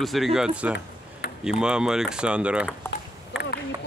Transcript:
Постригаться. И мама Александра.